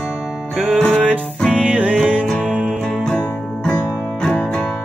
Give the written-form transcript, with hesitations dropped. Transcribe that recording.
Good feeling.